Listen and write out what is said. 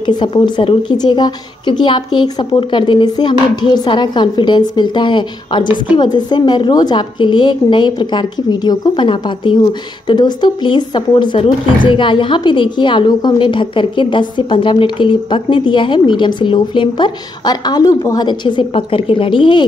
के सपोर्ट ज़रूर कीजिएगा, क्योंकि आपके एक सपोर्ट कर देने से हमें ढेर सारा कॉन्फिडेंस मिलता है और जिसकी वजह से मैं रोज़ आपके लिए एक नए प्रकार की वीडियो को बना पाती हूँ। तो दोस्तों प्लीज़ सपोर्ट ज़रूर कीजिएगा। यहाँ पे देखिए आलू को हमने ढक करके 10 से 15 मिनट के लिए पकने दिया है मीडियम से लो फ्लेम पर, और आलू बहुत अच्छे से पक करके रेडी है।